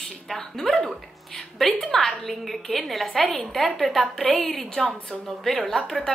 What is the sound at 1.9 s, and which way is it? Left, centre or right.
A woman's voice, centre.